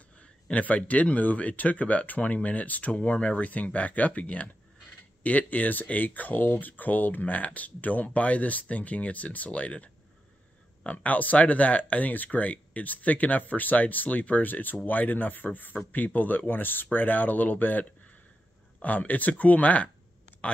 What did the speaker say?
And if I did move, it took about 20 minutes to warm everything back up again. It is a cold, cold mat. Don't buy this thinking it's insulated. Outside of that, I think it's great. It's thick enough for side sleepers. It's wide enough for people that want to spread out a little bit. It's a cool mat.